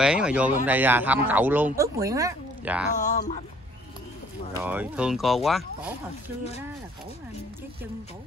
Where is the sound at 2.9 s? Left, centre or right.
Centre.